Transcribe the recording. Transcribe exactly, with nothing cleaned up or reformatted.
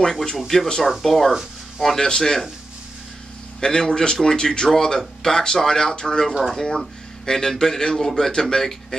Point, which will give us our barb on this end. And then we're just going to draw the backside out, turn it over our horn, and then bend it in a little bit to make an